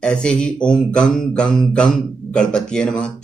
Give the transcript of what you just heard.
ऐसे ही ओम गंग गंग गंग गणपतये नमः।